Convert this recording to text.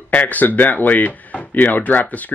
Accidentally, you know, drop the